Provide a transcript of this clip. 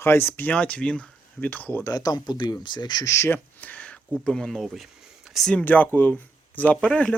Хай з 5 він відходить. А там подивимося, якщо ще купимо новий. Всім дякую за перегляд.